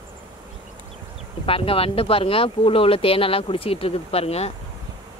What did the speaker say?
பாருங்க, வண்டு பாருங்க, பூவில் உள்ள தேனெல்லாம் குடிச்சிக்கிட்டு இருக்குது பாருங்க.